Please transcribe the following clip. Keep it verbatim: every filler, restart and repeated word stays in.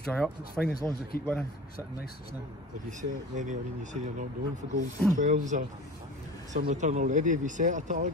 Dry up. It's fine as long as we keep winning. We're sitting nice just now. Have you set any? I mean, you say you're not known for goals for twelves or some return already. Have you set a target?